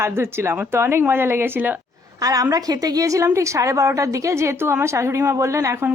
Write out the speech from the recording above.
হাত ধরছিল। আমার তো অনেক মজা লেগেছিল। আর আমরা খেতে গিয়েছিলাম ঠিক 12:30টার দিকে, যেহেতু আমার শাশুড়ি মা বললেন এখন।